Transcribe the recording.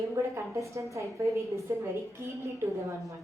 మేము కూడా కంటెస్టెంట్స్ అయిపోయి we listen very keenly to them అనమాట.